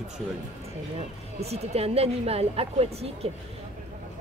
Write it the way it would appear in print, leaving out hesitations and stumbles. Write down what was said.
De chevalier. Très bien. Et si tu étais un animal aquatique?